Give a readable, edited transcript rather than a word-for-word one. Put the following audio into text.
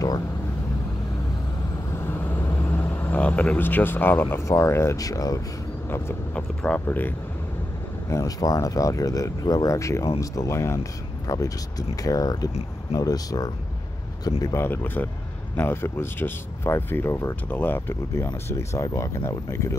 Store. But it was just out on the far edge of the property, and it was far enough out here that whoever actually owns the land probably just didn't care or didn't notice or couldn't be bothered with it. Now, if it was just 5 feet over to the left, it would be on a city sidewalk, and that would make it